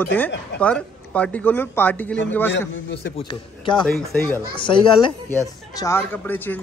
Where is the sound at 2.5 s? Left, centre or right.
Left.